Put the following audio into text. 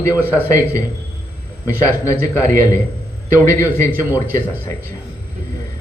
दिवस असायचे, मग शासनाचे कार्यालय, तेवढे दिवस यांचे मोर्चेच असायचे.